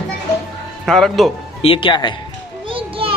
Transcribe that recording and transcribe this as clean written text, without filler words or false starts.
हाँ रख दो। ये क्या है?